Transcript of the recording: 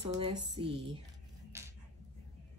So let's see.